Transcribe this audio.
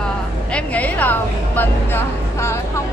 Em nghĩ là mình không.